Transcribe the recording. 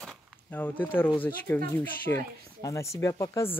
А вот эта розочка вьющая, она себя показала.